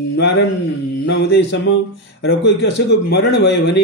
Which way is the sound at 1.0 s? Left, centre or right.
Left.